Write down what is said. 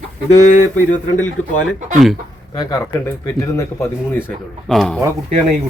ഇത് ഇപ്പൊ 22 ലിറ്റർ പാല് ഞാൻ കറക്കുണ്ട്. പെറ്റിരുന്നൊക്കെ 13 ദിവസമായിട്ടുള്ളൂ. ഓളെ കുട്ടിയാണ് ഈ.